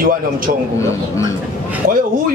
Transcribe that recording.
Diwani wa mchongo. Kwa hiyo huyu.